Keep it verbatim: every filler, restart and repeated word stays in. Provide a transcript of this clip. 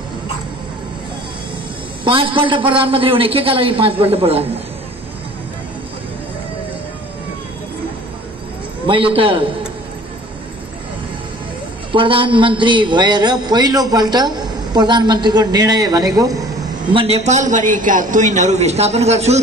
पाँचपल्ट प्रधानमन्त्री हुने के का लागि पाँचपल्ट प्रधानमन्त्री? मैले त प्रधानमन्त्री भएर पहिलोपल्ट प्रधानमन्त्रीको निर्णय भनेको म नेपालभरिका तुइनहरू विस्थापन गर्छु।